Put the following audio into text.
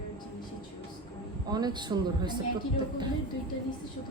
জিনিসই চুজ করি। অনেক সুন্দর হয়েছে আমি একই প্রত্যেকটা। রকমের দুইটা নিছি শুধু।